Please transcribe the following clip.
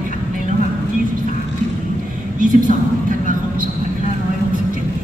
ในระหว่าง 23 ถึง 22 ธันวาคม 2567